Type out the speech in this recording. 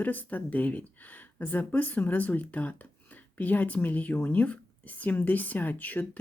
409. Записуємо результат. 5 мільйонів 74.